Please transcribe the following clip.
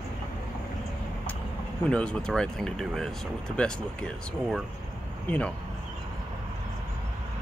Who knows what the right thing to do is, or what the best look is, or, you know.